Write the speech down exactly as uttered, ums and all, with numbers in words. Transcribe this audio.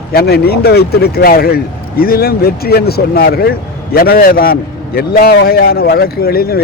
என்னை நீண்ட வைத்திருக்கிறார்கள். இதிலும் வெற்றி என்று சொன்னார்கள். எனவேதான் எல்லா வகையான வழக்குகளிலும்.